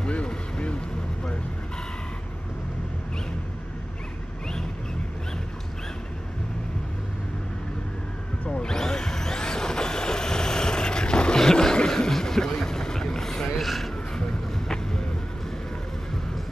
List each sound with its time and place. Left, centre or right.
0.0 s vehicle: left
8.5 s vehicle: left
13.7 s a sound: centre